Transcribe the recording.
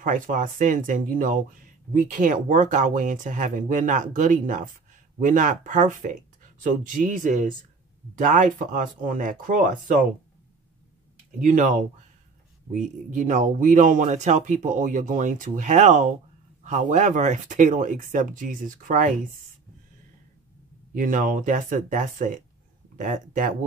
Price for our sins. And, you know, we can't work our way into heaven. We're not good enough. We're not perfect. So Jesus died for us on that cross. So, you know, we don't want to tell people, oh, you're going to hell. However, if they don't accept Jesus Christ, you know, that's it. That's it. That will